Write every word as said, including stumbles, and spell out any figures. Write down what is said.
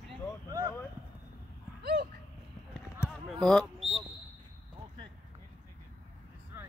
Control it, control it. Up.